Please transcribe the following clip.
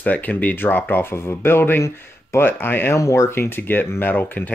That can be dropped off of a building, but I am working to get metal containers.